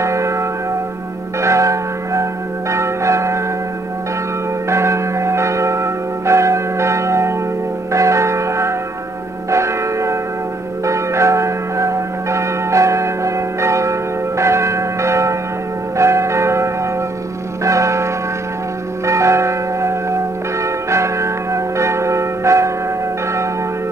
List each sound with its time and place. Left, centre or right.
0.0 s church bell: right
2.7 s change ringing: right
4.6 s church bell: right